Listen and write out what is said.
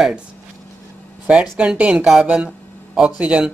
Fats. Fats contain carbon, oxygen,